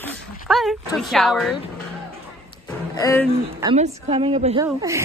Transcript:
Bye. We showered. And Emma's climbing up a hill.